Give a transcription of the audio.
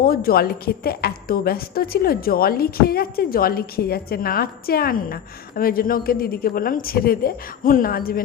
ও জল খেতে এত ব্যস্ত ছিল, জলই খেয়ে যাচ্ছে, জলই খেয়ে যাচ্ছে, নাচছে আর না। আমি ওই জন্য ওকে দিদিকে বললাম ছেড়ে দে, ও নাচবে।